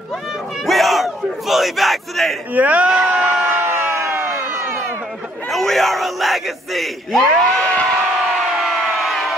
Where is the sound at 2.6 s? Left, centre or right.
Right.